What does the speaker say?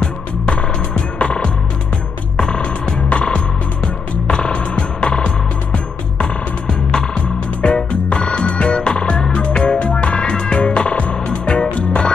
(no speech)